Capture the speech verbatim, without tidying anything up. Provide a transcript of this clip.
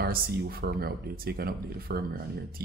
R C U firmware update, so you can update the firmware on your T.